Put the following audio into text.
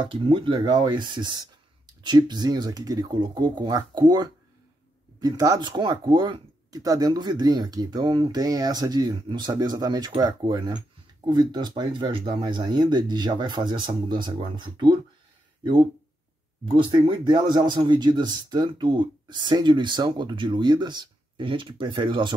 Que muito legal esses tipzinhos aqui que ele colocou com a cor, pintados com a cor que está dentro do vidrinho aqui. Então não tem essa de não saber exatamente qual é a cor, né? Com o vidro transparente vai ajudar mais ainda, ele já vai fazer essa mudança agora no futuro. Eu gostei muito delas, elas são vendidas tanto sem diluição quanto diluídas. Tem gente que prefere usar só.